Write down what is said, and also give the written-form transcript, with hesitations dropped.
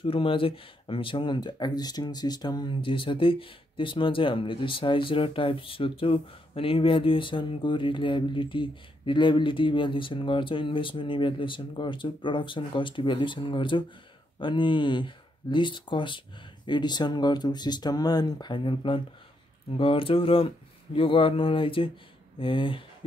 सुरुमा चाहिँ हामीसँग हुन्छ एक्जिस्टिङ सिस्टम जे छ त्यही, त्यसमा चाहिँ हामीले चाहिँ साइज र टाइप सोध्छौँ। अनि इभ्यालुएसनको रिलायबिलिटी इभ्यालुएसन गर्छौँ, इन्भेस्टमेन्ट इभ्यालुएसन गर्छौँ, production cost evaluation गर्छौँ, अनि list cost Edison गर्छौँ सिस्टममा, अनि फाइनल प्लान गर्छौँ। र यो गर्नलाई चाहिँ।